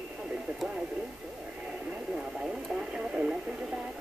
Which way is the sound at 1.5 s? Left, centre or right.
Right.